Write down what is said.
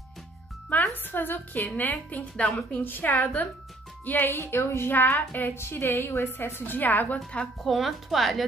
Mas fazer o quê, né? Tem que dar uma penteada. E aí eu já tirei o excesso de água, tá? Com a toalha.